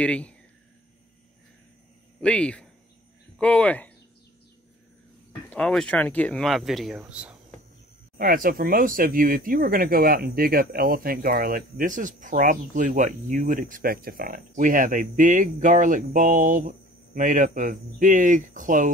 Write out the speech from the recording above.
Kitty. Leave. Go away. Always trying to get in my videos. Alright, so for most of you, if you were going to go out and dig up elephant garlic, this is probably what you would expect to find. We have a big garlic bulb made up of big cloves.